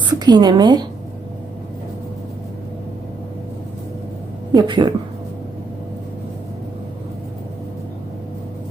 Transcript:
Sık iğnemi yapıyorum.